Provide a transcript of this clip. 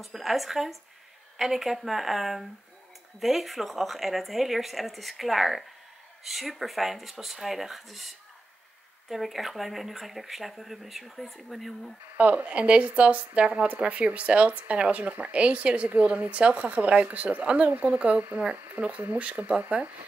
Spullen uitgeruimd. En ik heb mijn weekvlog al geëdit. De hele eerste edit is klaar. Super fijn. Het is pas vrijdag. Dus daar ben ik erg blij mee. En nu ga ik lekker slapen. Ruben is er nog niet. Ik ben heel moe. Oh, en deze tas, daarvan had ik maar 4 besteld. En er was er nog maar eentje. Dus ik wilde hem niet zelf gaan gebruiken, zodat anderen hem konden kopen. Maar vanochtend moest ik hem pakken.